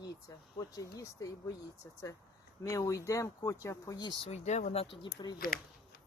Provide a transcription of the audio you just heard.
Боїться, хоче їсти і боїться. Це ми уйдемо, Котя поїсть, уйде, вона тоді прийде.